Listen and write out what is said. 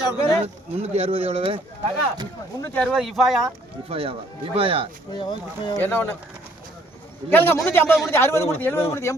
360 எவ்வளவு? 360 இஃபாயா. இஃபாயாவா? இஃபாயா. என்ன ஒண்ணு கேளுங்க. 350, 360, 370, 380.